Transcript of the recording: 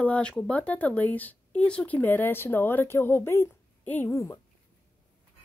Elástico, batata Lay's, isso que merece na hora que eu roubei em uma.